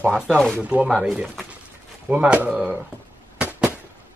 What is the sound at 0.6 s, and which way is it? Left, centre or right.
Speech, centre.